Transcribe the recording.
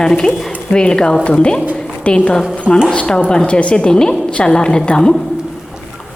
వీలుగా అవుతుంది. దీంతో మనం స్టవ్ బంద్ చేసి దీన్ని చల్లారనిద్దాము.